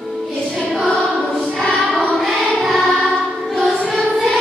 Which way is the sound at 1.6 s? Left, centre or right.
Centre.